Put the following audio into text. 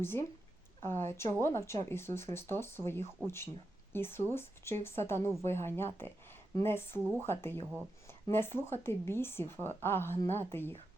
Друзі, чого навчав Ісус Христос своїх учнів? Ісус вчив сатану виганяти, не слухати його, не слухати бісів, а гнати їх.